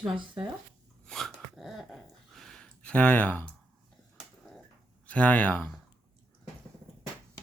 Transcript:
맛있어요? 세아야, 세아야.